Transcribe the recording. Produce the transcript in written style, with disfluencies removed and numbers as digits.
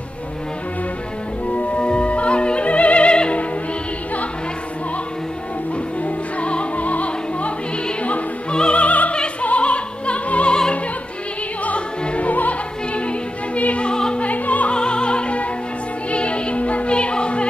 Al mio nero qui da presso un confuso mormorio, ah, che son la morte, oh Dio, qual fine mio penar, sì, quel mio.